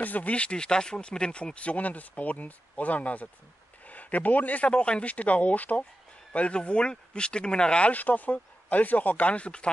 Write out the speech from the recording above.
Es so wichtig, dass wir uns mit den Funktionen des Bodens auseinandersetzen. Der Boden ist aber auch ein wichtiger Rohstoff, weil sowohl wichtige Mineralstoffe als auch organische Substanzen